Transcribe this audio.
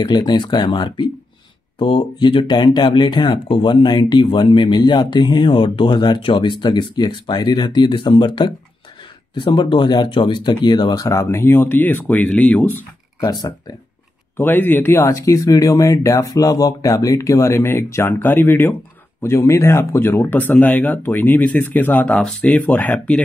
देख लेते हैं इसका MRP। तो ये जो 10 टैबलेट हैं आपको 191 में मिल जाते हैं और 2024 तक इसकी एक्सपायरी रहती है, दिसंबर तक। दिसंबर 2024 तक ये दवा ख़राब नहीं होती है, इसको ईजिली यूज़ कर सकते हैं। तो गाइज़ ये थी आज की इस वीडियो में डेफ्लावॉक टैबलेट के बारे में एक जानकारी वीडियो। मुझे उम्मीद है आपको ज़रूर पसंद आएगा। तो इन्हीं विशेष के साथ आप सेफ और हैप्पी रहें।